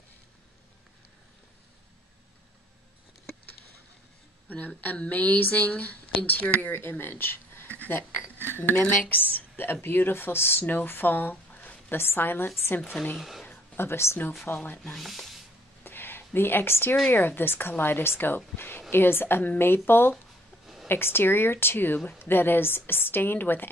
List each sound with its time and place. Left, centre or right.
4.5 s a woman's voice: left
10.6 s speech: left
12.0 s speech: left
13.2 s speech: centre
13.7 s speech: left
14.5 s speech: left
15.0 s speech: centre
15.8 s a sound: left
17.1 s speech: left